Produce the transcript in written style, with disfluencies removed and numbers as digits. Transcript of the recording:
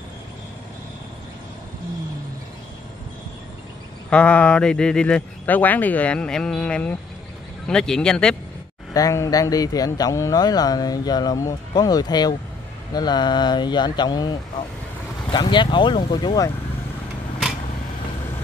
Đi tới quán đi rồi em nói chuyện với anh tiếp. Đang đi thì anh Trọng nói là giờ là có người theo nên là giờ anh Trọng cảm giác ói luôn cô chú ơi.